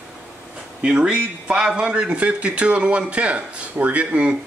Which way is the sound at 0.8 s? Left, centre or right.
Centre.